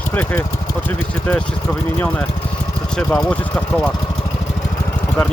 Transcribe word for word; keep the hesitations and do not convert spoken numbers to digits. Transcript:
Szprychy oczywiście też wszystko wymienione, co trzeba, łożyska w kołach. Ogarnięte.